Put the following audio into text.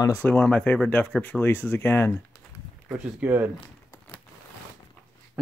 Honestly, one of my favorite Death Grips releases again, which is good.